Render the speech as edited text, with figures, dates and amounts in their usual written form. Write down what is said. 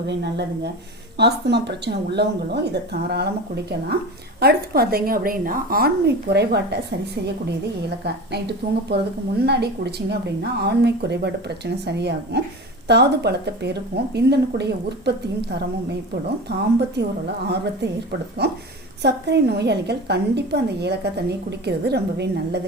நல்லதுங்க. ஆஸ்துமா பிரச்சனை உள்ளவங்களும் இதை தாராளமாக குடிக்கலாம். அடுத்து பார்த்தீங்க அப்படின்னா ஆண்மை குறைபாட்டை சரி செய்யக்கூடியது ஏலக்காய். நைட்டு தூங்க போகிறதுக்கு முன்னாடி குடிச்சிங்க அப்படின்னா ஆண்மை குறைபாடு பிரச்சனை சரியாகும். தாது பழத்தை பெருக்கும், விந்தணுக்குடைய உற்பத்தியும் தரமும் மேம்படும், தாம்பத்திய உறவுல ஆர்வத்தை ஏற்படுத்தும். சர்க்கரை நோயாளிகள் கண்டிப்பாக அந்த ஏலக்காய் தண்ணியை குடிக்கிறது ரொம்பவே நல்லது.